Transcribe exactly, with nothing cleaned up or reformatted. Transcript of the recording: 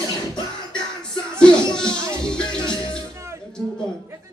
Too bad.